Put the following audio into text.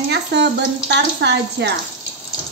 Hanya sebentar saja.